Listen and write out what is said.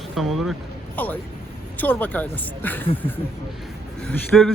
Tam olarak? Vallahi çorba kaynasın. Dişleriniz.